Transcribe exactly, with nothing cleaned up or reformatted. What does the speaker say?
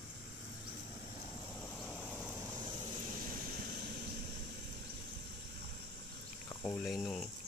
Kakulay nung.